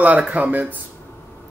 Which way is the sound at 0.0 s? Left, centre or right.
Right.